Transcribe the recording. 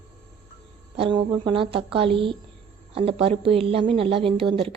பாருங்கள், ஓப்பன் பண்ணால் தக்காளி அந்த பருப்பு எல்லாமே நல்லா வெந்து வந்திருக்கு.